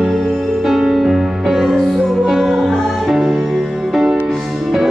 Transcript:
耶稣我爱你。